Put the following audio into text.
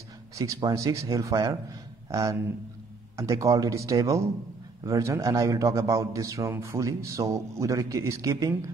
6.6 Hailfire, and they called it a stable version, and I will talk about this ROM fully. So without skipping,